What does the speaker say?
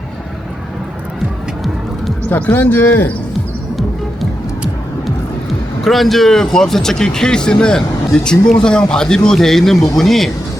자, 크란젤 고압 세척기 케이스는 이 중공성형 바디로 되어 있는 부분이